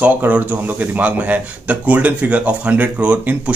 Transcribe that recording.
100 करोड़ जो हम लोग के दिमाग में है, the golden figure of 100 crore in.